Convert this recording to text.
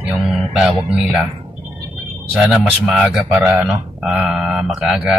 Yung tawag nila. Sana mas maaga para ano, makaaga.